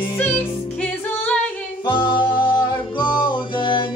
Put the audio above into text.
Six kids laying. Five golden.